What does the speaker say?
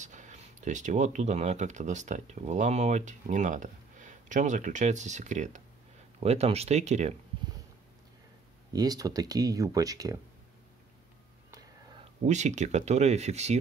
То есть его оттуда надо как-то достать. Выламывать не надо. В чем заключается секрет? В этом штекере есть вот такие юбочки. Усики, которые фиксируют.